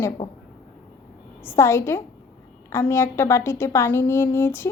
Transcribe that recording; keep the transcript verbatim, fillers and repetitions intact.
নেব। সাইডে আমি একটা বাটিতে পানি নিয়ে নিয়েছি।